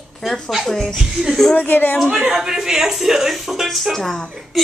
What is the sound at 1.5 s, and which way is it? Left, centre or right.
Speech, left.